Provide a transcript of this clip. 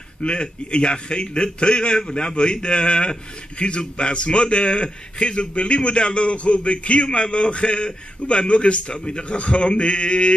לייחד לתורה ולעבודה, חיזוק בהתמדה, חיזוק בלימוד הלכה ובקיום הלכה ובהנהגת תלמידי חכמים.